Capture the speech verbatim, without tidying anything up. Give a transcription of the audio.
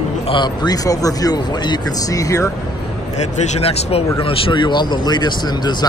A brief overview of what you can see here at Vision Expo. We're gonna show you all the latest in design.